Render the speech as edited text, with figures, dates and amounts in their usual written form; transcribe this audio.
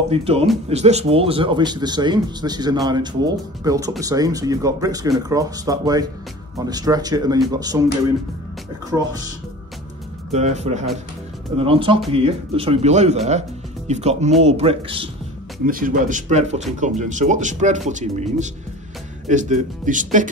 What they've done is this wall is obviously the same, so this is a 9-inch wall built up the same, so you've got bricks going across that way on a stretcher, and then you've got some going across there for a head, and then on top of here, sorry, below there, you've got more bricks, and this is where the spread footing comes in. So what the spread footing means is that these thicker